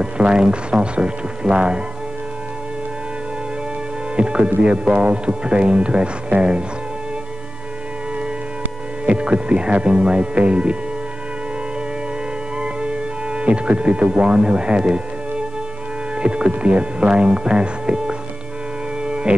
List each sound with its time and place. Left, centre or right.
0.0 s speech: right
4.2 s speech: right
9.0 s speech: right
12.5 s music: right
16.2 s speech: right
19.0 s music: right